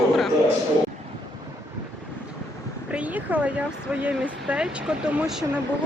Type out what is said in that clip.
Добре. Приїхала я в своє містечко, тому що не було.